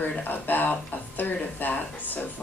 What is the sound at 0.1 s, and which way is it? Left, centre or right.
A woman's voice, left.